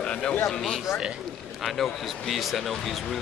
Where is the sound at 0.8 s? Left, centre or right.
Centre.